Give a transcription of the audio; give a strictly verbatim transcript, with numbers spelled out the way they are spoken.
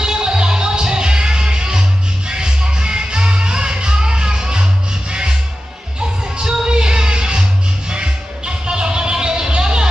Llegó la noche. Ese Chubi. Hasta la Panamericana.